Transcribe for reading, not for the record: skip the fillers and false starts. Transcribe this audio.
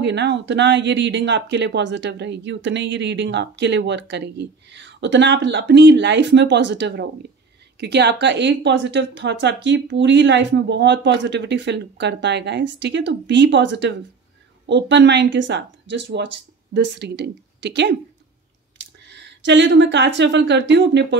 ना उतना ये रीडिंग आपके लिए पॉजिटिव रहेगी, उतने ये रीडिंग आपके लिए वर्क करेगी, उतना आप अपनी लाइफ में पॉजिटिव रहोगे, क्योंकि आपका एक पॉजिटिव थॉट्स आपकी पूरी लाइफ में बहुत पॉजिटिविटी फिल करता है गाइस, ठीक है। तो B positive, open mind के साथ just watch this reading, ठीक है। चलिए तो मैं कार्ड शफल करती हूँ अपने।